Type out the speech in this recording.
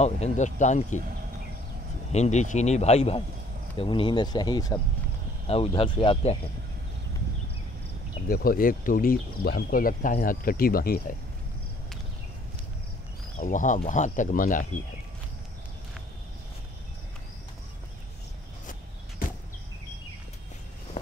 हिंदुस्तान की हिंदी चीनी भाई भाई, तो उन्हीं में से ही सब उधर से आते हैं। अब देखो एक टोली हमको लगता है यहाँ कटी वहीं है, और वहाँ वहाँ तक मनाही है।